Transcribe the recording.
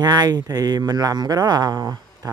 Thì mình làm cái đó là.